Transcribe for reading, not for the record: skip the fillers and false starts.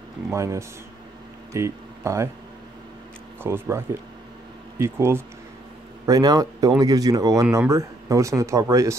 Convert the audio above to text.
minus 8i, close bracket, equals. Right now, it only gives you one number. Notice in the top right it